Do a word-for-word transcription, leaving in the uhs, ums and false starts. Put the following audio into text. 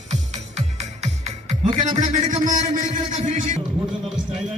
Okay, നമ്മുടെ മിടുക്കന്മാരും മിടുക്കികളൊക്കെ finish. കൂടുതൽ നല്ല സ്റ്റൈലായി.